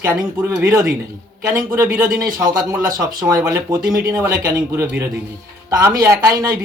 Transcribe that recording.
ক্যানিং পূর্বে বিরোধী নেই, ক্যানিংপুরে বিরোধী নেই। শওকত মোল্লা সবসময় বলে, প্রতি মিটিংয়ে বলে ক্যানিংপুরে বিরোধী নেই। তা আমি একাই নাই।